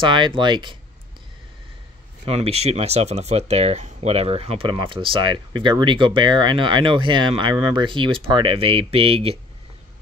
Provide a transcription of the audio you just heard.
Side, like, I don't want to be shooting myself in the foot there. Whatever. I'll put him off to the side. We've got Rudy Gobert. I know him. I remember he was part of a big